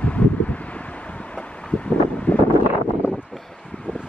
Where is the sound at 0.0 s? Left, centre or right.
Left.